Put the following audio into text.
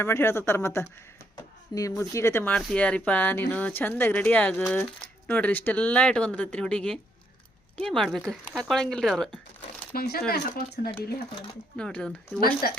ಮಾಡಿ ಹೇಳ್ತಾರ ಮತ್ತೆ, ನೀನು ಮುದುಕಿಗತೆ ಮಾಡ್ತೀಯಾರಿಪ್ಪ, ನೀನು ಚಂದಾಗಿ ರೆಡಿ ಆಗು. ನೋಡ್ರಿ, ಇಷ್ಟೆಲ್ಲ ಇಟ್ಕೊಂಡಿರ್ತೈತ್ರಿ ಹುಡುಗಿ. ಏನು ಮಾಡ್ಬೇಕು, ಹಾಕೊಳಂಗಿಲ್ರಿ ಅವ್ರು. ಫಂಕ್ಷನ್ ಹಾಕೊಳ್ಳೋದು ಚಂದ, ಡೈಲಿ ಹಾಕೊಳ್ಳೋದು. ನೋಡ್ರಿ ಅವ್ನು. ಬಂತ.